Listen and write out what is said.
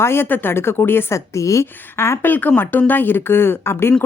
அபாயத்தை தடுக்கக்கூடிய சக்தி ஆப்பிளுக்கு மட்டும்தான் இருக்குது அப்படின்னு.